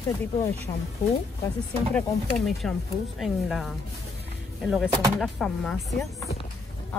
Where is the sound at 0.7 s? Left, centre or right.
Centre.